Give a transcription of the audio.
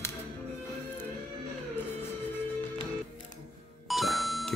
자,